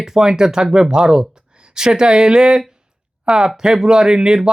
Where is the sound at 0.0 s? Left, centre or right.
Centre.